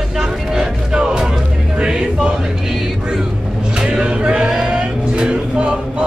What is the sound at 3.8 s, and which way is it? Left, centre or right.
Music, centre.